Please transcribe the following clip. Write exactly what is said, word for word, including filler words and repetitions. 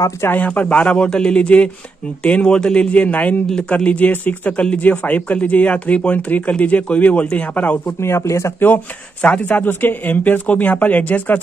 आप चाहे यहाँ पर बारह वोल्ट ले लीजिए, टेन वोल्ट ले लीजिए, नाइन कर लीजिए, सिक्स कर लीजिए, फाइव कर लीजिए या three point three कर लीजिए, कोई भी वोल्टेज यहाँ पर आउटपुट में आप ले सकते हो। साथ ही साथ उसके एम्पियर्स को भी यहाँ पर एडजस्ट कर।